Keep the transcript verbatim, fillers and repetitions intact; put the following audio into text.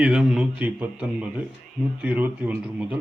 சங்கீதம் நூற்றி பத்தொன்பது நூற்றி இருபத்தி ஒன்று முதல்.